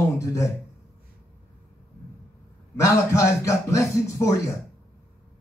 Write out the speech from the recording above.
Today. Malachi's got blessings for you.